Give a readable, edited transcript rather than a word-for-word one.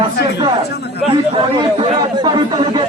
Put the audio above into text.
ही थोडी आटपाडी तालुक्यात.